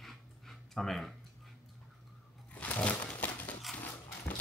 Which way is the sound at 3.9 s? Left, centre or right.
Left.